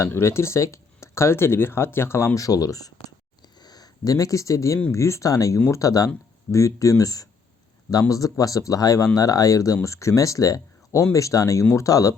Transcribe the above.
Üretirsek kaliteli bir hat yakalamış oluruz. Demek istediğim 100 tane yumurtadan büyüttüğümüz damızlık vasıflı hayvanlara ayırdığımız kümesle 15 tane yumurta alıp.